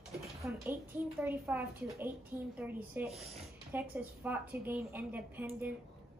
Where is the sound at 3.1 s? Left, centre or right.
Right.